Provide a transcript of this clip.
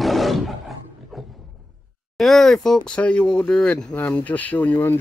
Hey folks, how you all doing? I'm just showing you